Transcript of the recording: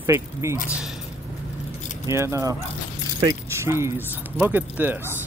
Fake meat. You know, fake cheese. Look at this.